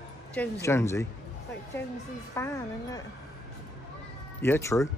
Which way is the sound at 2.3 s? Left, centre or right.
Centre.